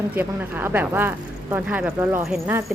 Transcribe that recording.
เจี๊ยบบ้างนะคะ เอาแบบว่าตอนถ่ายแบบหล่อๆเห็นหน้า